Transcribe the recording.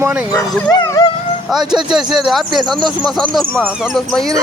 Morning, good morning. ஆ சரி சரி சரி, ஹாப்பியாக சந்தோஷமா சந்தோஷமா சந்தோஷமா இரு.